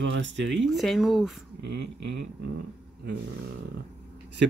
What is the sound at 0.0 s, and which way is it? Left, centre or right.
Speech, right.